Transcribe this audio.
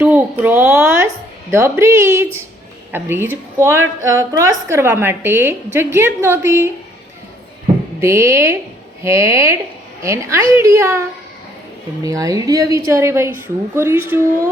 To cross the bridge. આ bridge cross કરવા માટે જગ્યા જ નહોતી. They had an idea. એમને આઈડિયા વિચારે, ભાઈ, શું કરીશું?